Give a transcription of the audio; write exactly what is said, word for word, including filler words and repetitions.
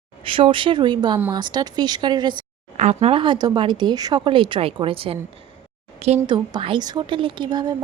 সর্ষে রুই বা mustard fish curry recipe আপনারা হয়তো বাড়িতে সকলেই ট্রাই করেছেন, কিন্তু পাইস হোটেলে কিভাবে।